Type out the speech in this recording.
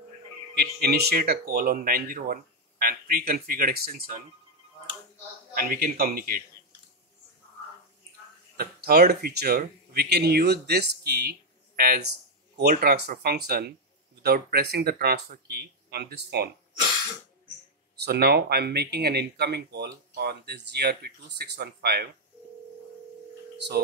It initiates a call on 901 and pre-configured extension, and we can communicate. The third feature, we can use this key as call transfer function without pressing the transfer key on this phone. So now I'm making an incoming call on this GRP2615. So